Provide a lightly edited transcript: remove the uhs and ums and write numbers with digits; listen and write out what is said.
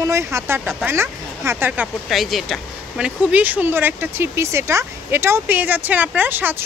মনে হয় হাতাটা, তাই না? হাতার কাপড়টাই যেটা, মানে খুবই সুন্দর একটা থ্রি পিস এটা। এটাও পেয়ে যাচ্ছেন আপনারা 700।